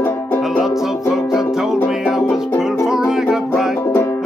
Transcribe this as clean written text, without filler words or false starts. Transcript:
Lots of folks have told me I was poor before I got right.